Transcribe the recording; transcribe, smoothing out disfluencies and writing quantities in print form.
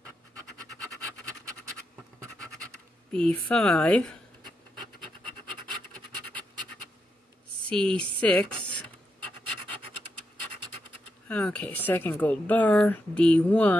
B5, C6, okay, second gold bar, D1.